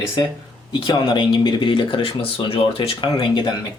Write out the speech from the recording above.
İse iki ana rengin birbiriyle karışması sonucu ortaya çıkan renge denmektedir.